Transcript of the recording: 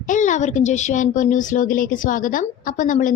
എല്ലാവർക്കും ജോഷു ആൻഡ് പൊന്നൂസ് വ്ലോഗിലേക്ക് സ്വാഗതം. അപ്പോൾ നമ്മൾ